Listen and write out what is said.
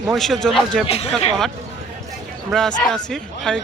মহিষের জন্য যে বিখ্যাত হাট, আমরা আজকে আছি।